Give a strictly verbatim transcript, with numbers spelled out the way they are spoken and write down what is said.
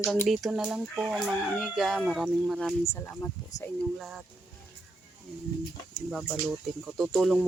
Hanggang dito na lang po mga amiga. Maraming maraming salamat po sa inyong lahat. Ayan, babalutin ko. Tutulong.